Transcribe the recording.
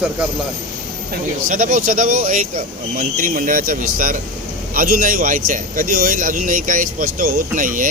सरकारला आहे. सदाभाऊ, एक मंत्रिमंडळाचा विस्तार अजूनही व्हायचा आहे, कधी होईल अजूनही काही स्पष्ट होत नाही आहे.